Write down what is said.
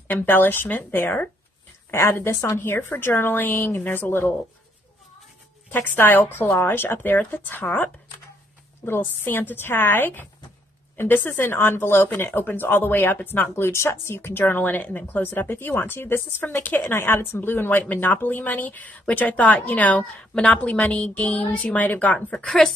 embellishment there. I added this on here for journaling, and there's a little textile collage up there at the top. Little Santa tag. And this is an envelope, and it opens all the way up. It's not glued shut, so you can journal in it and then close it up if you want to. This is from the kit, and I added some blue and white Monopoly money, which I thought, you know, Monopoly money games you might have gotten for Christmas.